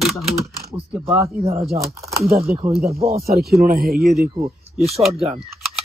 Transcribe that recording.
देता हूँ। उसके बाद इधर आ जाओ, इधर देखो, इधर बहुत सारे खिलौने हैं। ये देखो, ये शॉटगन।